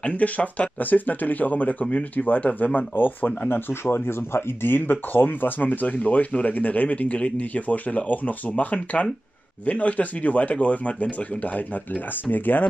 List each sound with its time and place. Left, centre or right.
0.0 s speech: left